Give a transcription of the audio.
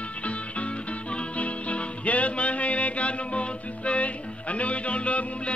Here's my hand, ain't got no more to say. I know you don't love me.